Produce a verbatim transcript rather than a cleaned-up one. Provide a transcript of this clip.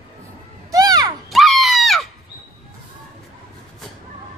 对。